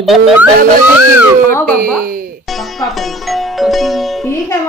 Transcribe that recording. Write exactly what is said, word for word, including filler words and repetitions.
हाँ बाबा, पक्का करूँ। ठीक है।